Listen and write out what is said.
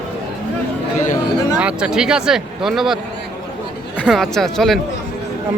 আচ্ছা ঠিক আছে, ধন্যবাদ। আচ্ছা চলেন।